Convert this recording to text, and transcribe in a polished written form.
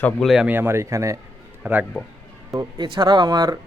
সবগুলোই আমি আমার এখানে রাখবো। তো এছাড়াও আমার